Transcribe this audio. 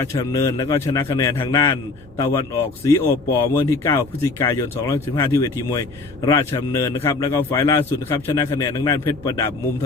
ชดำเนิน แล้วก็ชนะคะแนนทางด้านตะวันออกสีโอปอเมื่อวันที่ 9 พฤศจิกายน 215 ที่เวทีมวยราชดำเนินนะครับแล้วก็ฝ่ายล่าสุดนะครับชนะคะแนนทางด้านเพชรประดับมุม